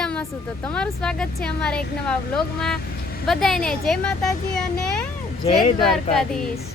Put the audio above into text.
મજામાં છું. તો તમારું સ્વાગત છે અમારા એક નવા વ્લોગમાં. બધાને જય માતાજી અને જય દ્વારકાધીશ.